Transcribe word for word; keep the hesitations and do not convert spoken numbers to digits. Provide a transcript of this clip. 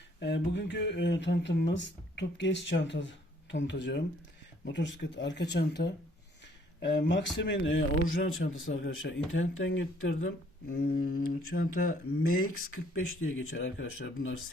E, bugünkü e, tanıtımımız Top Case çanta tanıtacağım. Motosiklet arka çanta. E, Maxim'in e, orijinal çantası arkadaşlar. İnternetten getirdim. Hmm, çanta M X kırk beş diye geçer arkadaşlar. Bunlar.